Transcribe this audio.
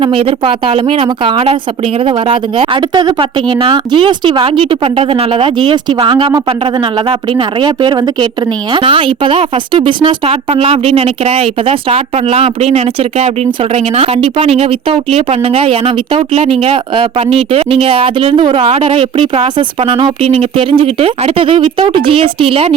நம்ம எதிர்பார்த்தாலுமே நமக்கு ஆர்டர்ஸ் அப்படிங்கிறது வராதுங்க. அடுத்தது பார்த்தீங்கன்னா ஜிஎஸ்டி வாங்கிட்டு பண்றது நல்லதா, ஜிஎஸ்டி வாங்காம பண்றது நல்லதா அப்படின்னு நிறைய பேர் வந்து கேட்டிருந்தீங்க. நான் இப்பதான் first business start பண்ணலாம் அப்படின்னு நினைக்கிறேன், இப்பதான் ஸ்டார்ட் பண்ணலாம் அப்படின்னு நினைச்சிருக்கேன் அப்படின்னு சொல்றீங்கன்னா கண்டிப்பா நீங்க வித்தவுட்லயே பண்ணுங்க. ஏன்னா வித்தவுட்ல நீங்க பண்ணிட்டு நீங்க அதுல இருந்து ஒரு ஆர்டரை எப்படி ப்ராசஸ் பண்ணணும் அப்படின்னு நீங்க தெரிஞ்சுக்கிட்டு அடுத்தது வித்தவுட் ஜிஎஸ்டில.